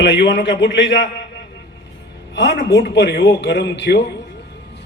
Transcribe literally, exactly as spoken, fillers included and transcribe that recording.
પેલા યુવાનો કે બૂટ લઈ જા. હા ને બૂટ પર એવો ગરમ થયો.